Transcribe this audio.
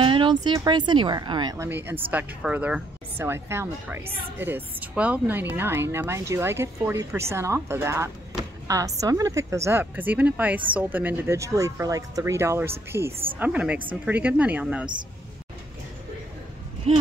I don't see a price anywhere. All right, let me inspect further. So I found the price. It is $12.99. Now, mind you, I get 40% off of that. So I'm going to pick those up because even if I sold them individually for like $3 a piece, I'm going to make some pretty good money on those.